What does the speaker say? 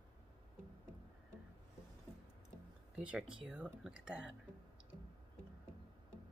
These are cute. Look at that.